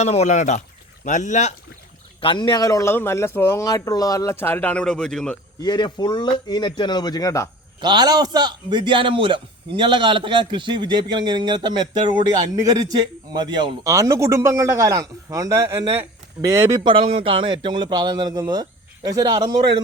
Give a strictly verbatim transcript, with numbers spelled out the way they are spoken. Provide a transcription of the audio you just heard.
മോഡലാണ് കേട്ടോ. നല്ല കണ്ണിയകലുള്ളത്, നല്ല സ്ട്രോങ് ആയിട്ടുള്ള ചരടാണ് ഇവിടെ ഉപയോഗിച്ചിരിക്കുന്നത്. ഈ ഏരിയ ഫുള്ള് ഈ നെറ്റ് തന്നെയാണ് ഉപയോഗിച്ചിരിക്കുന്നത് കേട്ടോ. കാലാവസ്ഥ വ്യതിയാനം മൂലം ഇനിയുള്ള കാലത്തൊക്കെ കൃഷി വിജയിപ്പിക്കണമെങ്കിൽ ഇങ്ങനത്തെ മെത്തേഡ് കൂടി അനുകരിച്ച് മതിയാവുള്ളൂ. അണുകുടുംബങ്ങളുടെ കാലമാണ്. അതുകൊണ്ട് തന്നെ ബേബി പടവലങ്ങൾക്കാണ് ഏറ്റവും കൂടുതൽ പ്രാധാന്യം നൽകുന്നത്. ഏകദേശം ഒരു അറുന്നൂറ്.